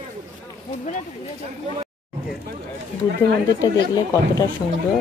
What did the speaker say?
বুদ্ধ মন্দিরটা দেখলে কতটা সুন্দর।